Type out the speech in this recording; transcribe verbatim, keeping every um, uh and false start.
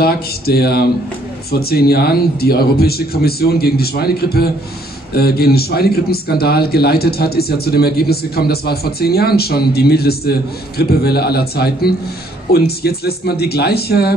Der vor zehn Jahren die Europäische Kommission gegen die Schweinegrippe, äh, gegen den Schweinegrippenskandal geleitet hat, ist ja zu dem Ergebnis gekommen, das war vor zehn Jahren schon die mildeste Grippewelle aller Zeiten. Und jetzt lässt man die gleiche